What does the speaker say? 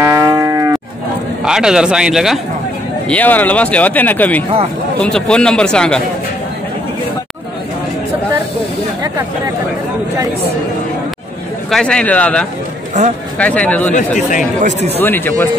8,000 सांगितलं का? या वाराला बसले होते ना कमी. तुमचा फोन नंबर सांगा. 70 71 71 40. काय सांगितलं दादा? काय सांगितलं दोन्ही? 35. दोन्हीचे 35.